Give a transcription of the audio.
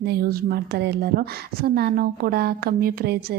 Use ಮಾಡ್ತಾರೆ ಎಲ್ಲರೂ. So ನಾನು ಕೂಡ ಕಮ್ಮಿ ಪ್ರೈಸಲ್ಲಿ.